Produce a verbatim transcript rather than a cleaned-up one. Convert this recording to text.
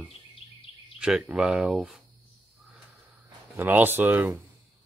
Check valve. And also,